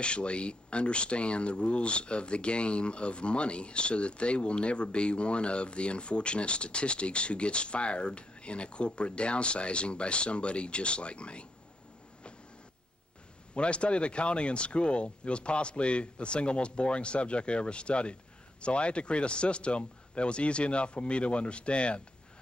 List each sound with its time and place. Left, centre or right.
0.0 s speech: left
13.6 s speech: left